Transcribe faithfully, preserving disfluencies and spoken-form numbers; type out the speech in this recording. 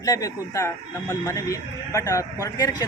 ಮಾಡಲೇಬೇಕು ಅಂತ ನಮ್ಮಲ್ಲಿ ಮನವಿ. ಬಟ್ ಕೊರಟಗೆರೆ ಕ್ಷೇತ್ರ.